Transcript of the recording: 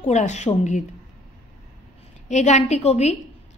Chorus সঙ্গীত। এই গানটি কবি